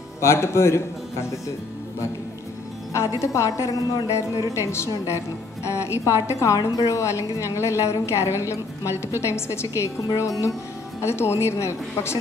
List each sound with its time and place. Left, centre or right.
0.2 s a man's voice: left
2.9 s a woman's voice: left
7.0 s a woman's voice: left
11.0 s a man's voice: left